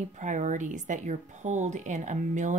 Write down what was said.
Priorities that you're pulled in a million.